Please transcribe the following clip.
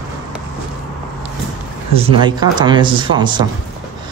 Z Nike'a, tam jest z Vansa.